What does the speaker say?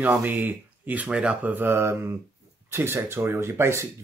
Army used to be made up of two sectorials, your basic